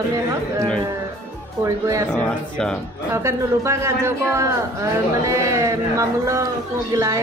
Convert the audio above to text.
হওক, কৰি গৈ আছে। Acha. Odokké nolupak ajjoko, mane mamulo ko gílai.